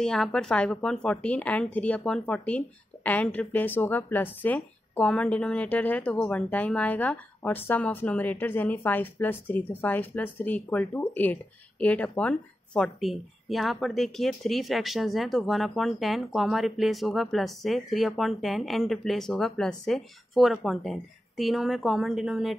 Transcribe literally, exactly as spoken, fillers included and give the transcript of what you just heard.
यहाँ पर five upon fourteen and three upon fourteen, तो एंड रिप्लेस होगा प्लस से, कॉमन डिनोमिनेटर है तो वो वन टाइम आएगा, और sum of numerators यानी five plus three, तो five plus three equal to eight, eight upon fourteen. यहाँ पर देखिए थ्री फ्रैक्शंस हैं तो one upon ten comma replace होगा प्लस से, three upon ten and replace होगा प्लस से, four upon ten. तीनों में कॉमन डिनोमिनेटर।